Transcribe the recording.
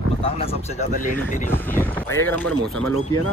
बताना सबसे ज्यादा लेनी तेरी होती है। भाई एक नंबर मौसम है, लोकी है ना।